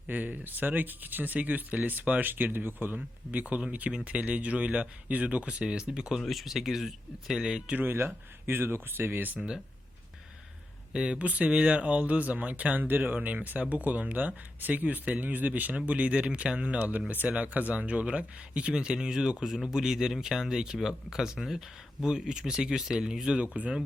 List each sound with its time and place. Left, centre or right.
0.1 s speech: right; by 7.8 s centre
7.8 s speech: right
10.9 s speech: right
16.7 s speech: right; by 23.4 s centre
23.4 s speech: right